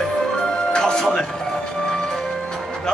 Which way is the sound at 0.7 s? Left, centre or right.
Centre.